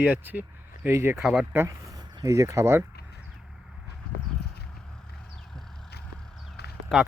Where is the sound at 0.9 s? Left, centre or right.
Right.